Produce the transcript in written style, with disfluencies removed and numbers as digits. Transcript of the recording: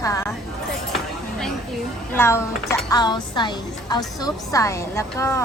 ค่ะ Thank you. เราจะเอาใส่เอาซุปใส่แล้วก็